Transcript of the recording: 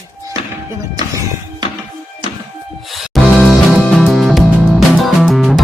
এবার।